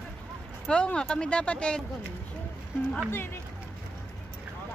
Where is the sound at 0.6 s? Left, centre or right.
Centre.